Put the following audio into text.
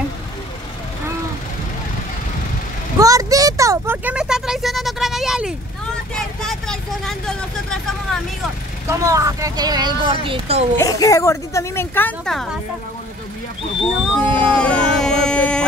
Gordito, ¿por qué me está traicionando con Nayeli? No te está traicionando, nosotras somos amigos. ¿Cómo vas a creer que yo el gordito vos? Es que el gordito a mí me encanta. No.